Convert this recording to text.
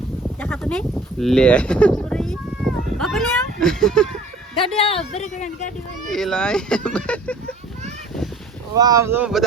દેખાતું નહીં? લે. બાપા ગાડી આ બ્રેક ગાડી. એલા વાહ, જો બધા.